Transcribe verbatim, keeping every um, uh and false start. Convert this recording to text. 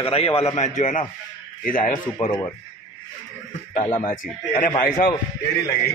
लग रहा है ये वाला मैच जो है ना, ये जाएगा सुपर ओवर, पहला मैच ही। अरे भाई साहब तेरी लगेगी।